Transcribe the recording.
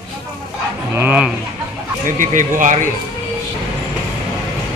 Maybe February.